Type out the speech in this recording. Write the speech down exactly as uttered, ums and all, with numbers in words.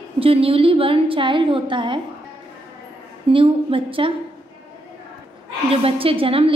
जो newly born child होता है, न्यू बच्चा, जो बच्चे जन्म।